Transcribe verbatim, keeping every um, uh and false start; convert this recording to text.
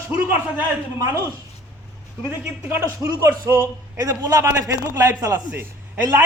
শুরু করছো যে তুমি মানুষ, তুমি যে কীর্তিকাণ্ড শুরু করছো, এই যে পোলা মানে ফেসবুক লাইভ চালাচ্ছে, এই লাইভ।